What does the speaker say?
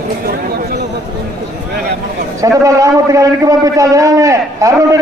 చింతపల్లి రామూర్తి గారు వెనక్కి పంపించాలి. కర్నూలు.